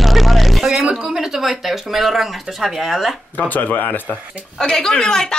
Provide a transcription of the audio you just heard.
Okei, mut kumpi nyt on voittaja, koska meillä on rangaistus häviäjälle? Katsojat voi äänestää. Okei, kumpi voittaa?